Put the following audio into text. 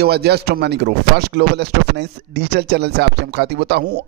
Astro money Guru first global astro finance digital channel से आपसे मुखातिब होता हूं।